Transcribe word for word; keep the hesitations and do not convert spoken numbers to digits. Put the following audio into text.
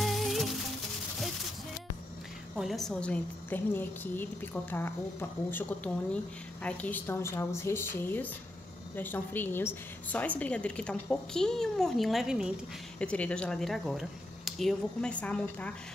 Olha só, gente, terminei aqui de picotar o, o chocotone. Aqui estão já os recheios, já estão friinhos. Só esse brigadeiro que tá um pouquinho morninho, levemente, eu tirei da geladeira agora. E eu vou começar a montar.